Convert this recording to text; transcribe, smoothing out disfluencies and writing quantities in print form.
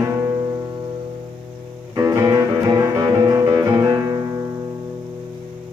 (no speech)